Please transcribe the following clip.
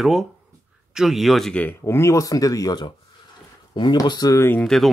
쭉 이어지게, 옴니버스인데도 이어져. 옴니버스인데도.